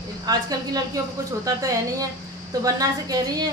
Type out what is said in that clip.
आजकल की लड़कियों को कुछ होता तो है नहीं है, तो बन्ना से कह रही है।